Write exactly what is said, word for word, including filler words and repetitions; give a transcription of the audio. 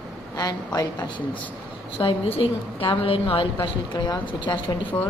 And oil pastels. So I'm using Camlin oil pastel crayons, which has twenty-four.